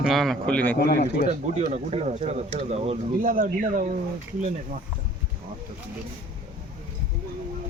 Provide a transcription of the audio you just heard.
না না, খুলিনি, খুলিনি। ওটা গুটিও না, গুটিও না, ছেড়ে দাও, ছেড়ে দাও। ঢিলা দাও, ঢিলা দাও, তুলে নে মাছটা। মাছটা তুলে।